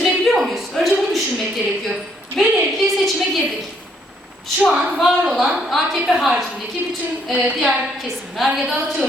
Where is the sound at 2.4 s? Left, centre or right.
Centre.